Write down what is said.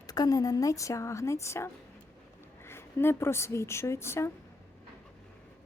Тканина не тягнеться, не просвічується.